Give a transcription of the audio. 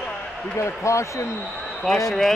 We got a caution. Caution red.